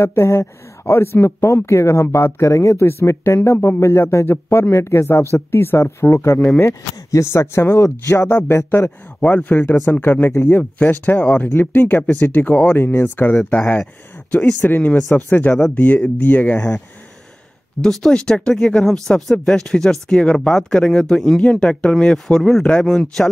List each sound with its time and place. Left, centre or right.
0.0 s speech: left; by 12.7 s centre
12.7 s speech: left
17.8 s speech: centre